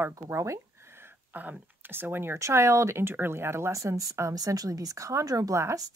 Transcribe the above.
Are growing. So when you're a child into early adolescence, essentially these chondroblasts